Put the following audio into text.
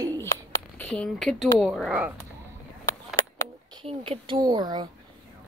King Ghidorah. King Ghidorah.